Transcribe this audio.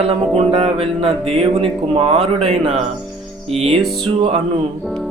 గుండా వెళ్ళిన దేవుని కుమారుడైన యేసు అను.